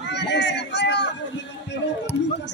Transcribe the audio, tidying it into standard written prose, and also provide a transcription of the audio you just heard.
Ese rezago con la pelota Lucas.